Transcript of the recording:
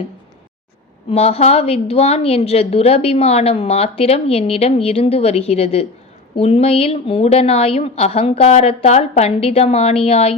மகா வித்வான் என்ற துரபிமானம் மாத்திரம் என்னிடம் இருந்து வருகிறது. உண்மையில் மூடனாயும் அகங்காரத்தால் பண்டிதமானியாயும்.